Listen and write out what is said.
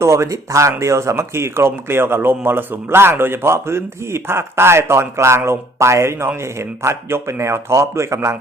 ตัวเป็นทิศทางเดียวสามัคคีกลมเกลียวกับลมมรสุมล่างโดยเฉพาะพื้นที่ภาคใต้ตอนกลางลงไปพี่น้องจะเห็นพัดยกเป็นแนวท็อปด้วยกำลัง